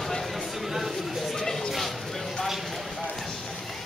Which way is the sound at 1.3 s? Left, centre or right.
Centre.